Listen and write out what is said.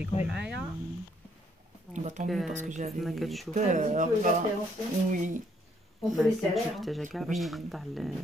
معايا. Bah, tant mieux parce que j'avais peur. Oui. On peut laisser à l'air. محتاجه كاع باش تقطع.